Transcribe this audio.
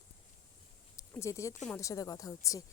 যেতে যেতে তোমাদের সাথে কথা হচ্ছে।